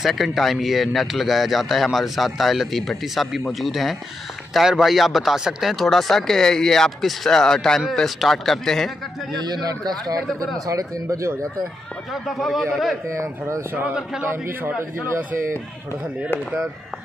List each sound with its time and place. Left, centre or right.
0.0 s speech: centre
9.4 s speech: right
12.1 s speech: centre
13.2 s speech: right
13.7 s a man's voice: centre
14.3 s a man's voice: right